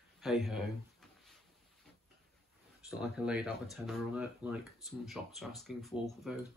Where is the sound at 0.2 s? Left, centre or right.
Centre.